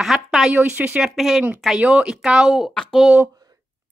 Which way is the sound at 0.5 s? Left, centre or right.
Right.